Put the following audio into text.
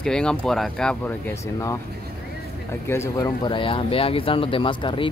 Que vengan por acá, porque si no, aquí se fueron por allá. Vean, aquí están los demás carritos.